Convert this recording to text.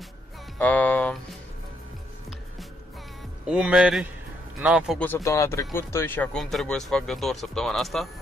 Umeri n-am făcut săptămâna trecută și acum trebuie să fac de două ori săptămâna asta.